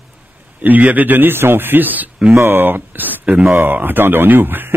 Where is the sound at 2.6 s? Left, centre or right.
Right.